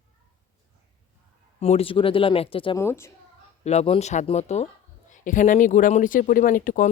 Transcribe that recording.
মরিচ গুঁড়ো দিলাম 1 চা চামচ, লবণ স্বাদ মতো। এখানে আমি গুঁড়া মরিচের পরিমাণ একটু কম।